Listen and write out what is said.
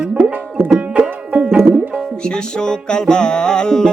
শিশুকাল বাল্য।